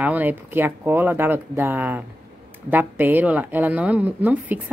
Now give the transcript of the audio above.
Né? Porque a cola da pérola, ela não fixa.